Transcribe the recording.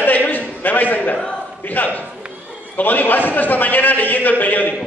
Y Luis, me vais a ayudar. Fijaos, como digo, ha sido esta mañana leyendo el periódico.